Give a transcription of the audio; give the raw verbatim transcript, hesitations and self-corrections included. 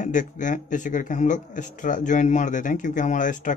देखते हैं ऐसे करके हम लोग एक्स्ट्रा ज्वाइंट मार देते हैं, क्योंकि हमारा एक्स्ट्रा।